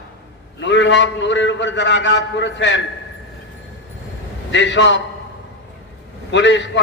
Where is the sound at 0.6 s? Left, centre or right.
Left.